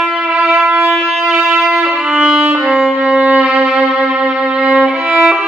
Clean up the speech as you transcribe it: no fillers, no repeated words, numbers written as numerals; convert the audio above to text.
(no speech)